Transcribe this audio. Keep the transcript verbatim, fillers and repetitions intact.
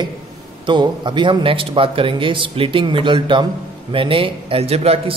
तो अभी हम नेक्स्ट बात करेंगे splitting middle term. मैंने एल्जेब्रा की।